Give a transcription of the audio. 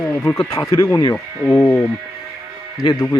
보니까 다 드래곤이요. 오, 얘 누구야?